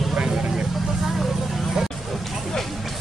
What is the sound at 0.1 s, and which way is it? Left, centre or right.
Vehicle, right.